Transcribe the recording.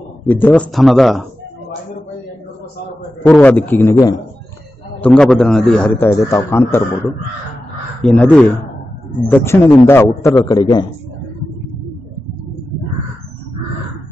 ಈ ದೇವಸ್ಥಾನದ ಪೂರ್ವ ದಿಕ್ಕಿಗೆ ತುಂಗಭದ್ರಾ ನದಿ ಹರಿತಾ ಇದೆ, ತಾವು ಕಾಣ್ತಾ ಇರ್ಬೋದು. ಈ ನದಿ ದಕ್ಷಿಣದಿಂದ ಉತ್ತರದ ಕಡೆಗೆ.